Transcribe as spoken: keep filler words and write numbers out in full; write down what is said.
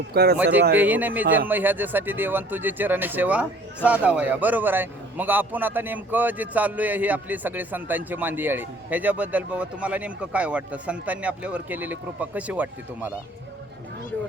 म्हणजे उपकार सर्व आहे. हा. घेईन मी जन्म ह्याच्यासाठी देवान तुझे चरण सेवा साधावया, बरोबर आहे. मग आपण आता नेमकं जे चाललोय ही आपली सगळे संतांची मांदियाळी, ह्याच्याबद्दल बाबा तुम्हाला नेमकं काय वाटतं? संतांनी आपल्यावर केलेली कृपा कशी वाटते तुम्हाला?